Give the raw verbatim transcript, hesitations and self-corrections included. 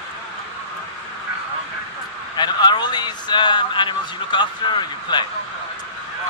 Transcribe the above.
And are all these um, animals you look after or you play?